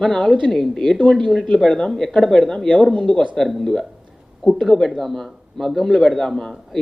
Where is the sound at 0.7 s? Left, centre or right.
Centre.